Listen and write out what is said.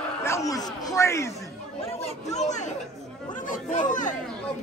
That was crazy. What are we doing? What are we doing?